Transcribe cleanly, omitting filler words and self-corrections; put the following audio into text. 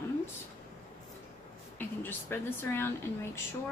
I can just spread this around and make sure.